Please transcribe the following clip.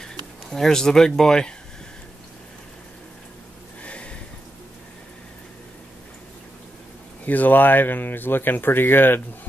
There's the big boy. He's alive and he's looking pretty good.